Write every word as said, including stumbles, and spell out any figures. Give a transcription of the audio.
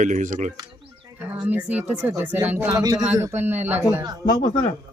हे सगळं? आम्ही इथंच होते सर आणि तो आमच्या मागे पण नाही लागला.